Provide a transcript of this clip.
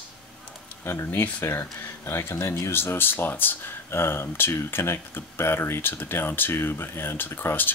underneath there, and I can then use those slots to connect the battery to the Downtube and to the cross